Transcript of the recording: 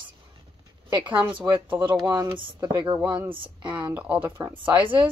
It comes with the little ones, the bigger ones, and all different sizes.